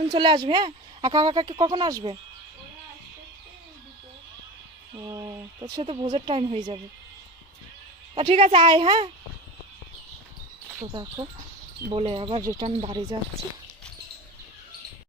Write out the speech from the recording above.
চলে আসবে। হ্যাঁ, আর কাকা কাকি কখন আসবে? ও, তো সে তো ভোজের টাইম হয়ে যাবে। তা ঠিক আছে, আয়। হ্যাঁ, তো দেখো বলে আবার রিটার্ন বাড়ি যাচ্ছে।